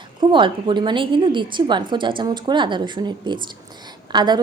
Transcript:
খুব অল্প পরিমাণেই কিন্তু দিচ্ছি 1/4 চা চামচ করে আদা রসুনের পেস্ট। আদা।